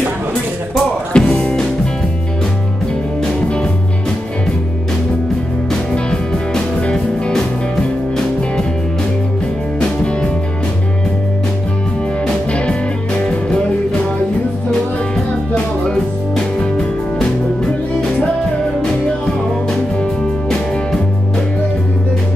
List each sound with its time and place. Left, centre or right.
1.1 s music: centre
5.7 s music: centre
13.2 s music: left
14.7 s music: centre
19.7 s music: centre